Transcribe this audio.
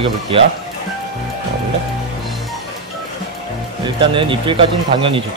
볼게요. 일단은 입질까지는 당연히 좋죠.